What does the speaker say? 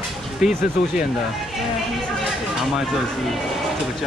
第一次出现的。对啊，第一次出现。他卖这是这个价。